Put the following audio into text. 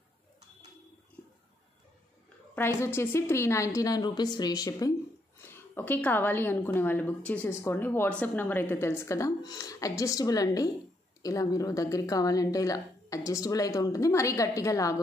Price వచ్చేసి 399 rupees free shipping. Okay, కావాలి అనుకునే వాళ్ళు బుక్ చేసేసుకోండి. వాట్సాప్ నెంబర్ అయితే తెలుసు కదా. అడ్జస్టబుల్ అండి. ఇలా మీరు దగ్గరికి కావాలంటే ఇలా అడ్జస్టబుల్ అయితే ఉంటుంది, మరీ గట్టిగా లాగ.